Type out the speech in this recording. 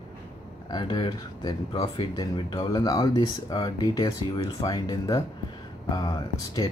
Added, then profit, then withdrawal, and all these details you will find in the statement.